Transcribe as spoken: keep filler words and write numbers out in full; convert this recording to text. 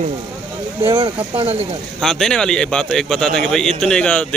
हाँ, देने वाली एक बात एक बता देंगे भाई, इतने का।